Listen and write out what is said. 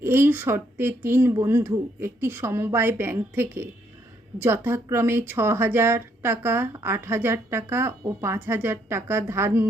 এই শর্তে তিন বন্ধু একটি সমবায় ব্যাংক থেকে যথাক্রমে 6,000 টাকা, 8,000 টাকা ও 5,000 টাকা ধার।